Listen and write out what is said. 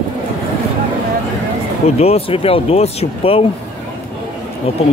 O doce, vem pegar o doce, o pão. O pão.